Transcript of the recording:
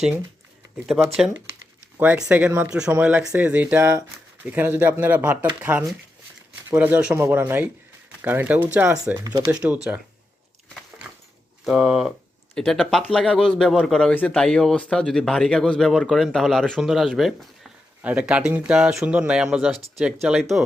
দেখতে পাচ্ছেন কয়েক সেকেন্ড মাত্র সময় লাগছে। যে এটা এখানে যদি আপনারা ভাত টাত খান পড়ে যাওয়ার সম্ভাবনা নাই, কারণ এটা উঁচা আছে, যথেষ্ট উঁচা। তো এটা একটা পাতলা কাগজ ব্যবহার করা হয়েছে তাই অবস্থা। যদি ভারী কাগজ ব্যবহার করেন তাহলে আরও সুন্দর আসবে। আর এটা কাটিংটা সুন্দর নাই, আমরা জাস্ট চেক চালাই তো।